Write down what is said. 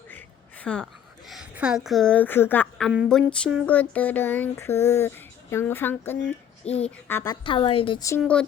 그가 안 본 친구들은 그 영상 이 아바타 월드 친구.